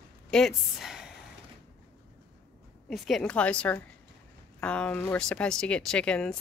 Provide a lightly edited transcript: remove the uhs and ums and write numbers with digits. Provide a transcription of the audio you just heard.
It's getting closer. We're supposed to get chickens.